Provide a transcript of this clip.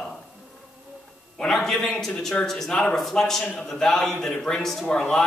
When our giving to the church is not a reflection of the value that it brings to our lives,